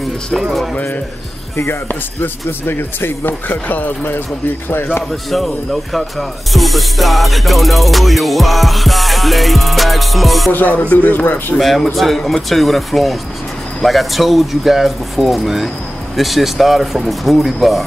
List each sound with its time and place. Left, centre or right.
1.7 s a man's voice: left
5.3 s music: centre
10.5 s speech: left
11.5 s music: centre